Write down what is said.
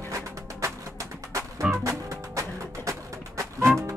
(no speech)